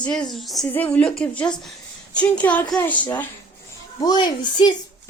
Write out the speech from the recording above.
Size vlog yapacağız. Çünkü arkadaşlar, bu evi siz